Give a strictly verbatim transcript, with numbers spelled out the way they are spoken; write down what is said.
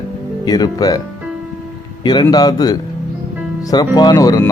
இருப்ப. இரண்டாவது சிறப்பான ஒரு.